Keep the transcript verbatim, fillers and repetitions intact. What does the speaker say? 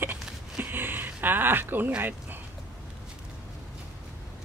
អាកូនង៉ែត។